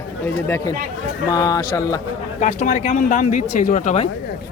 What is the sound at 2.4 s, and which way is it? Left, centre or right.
Speech, left.